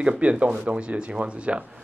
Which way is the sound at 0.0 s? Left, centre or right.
Right.